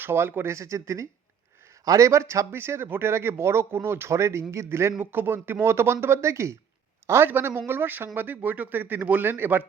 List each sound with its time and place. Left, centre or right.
0.0 s a man's voice: right